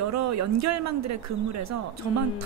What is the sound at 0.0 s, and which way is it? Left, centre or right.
A woman's voice, right.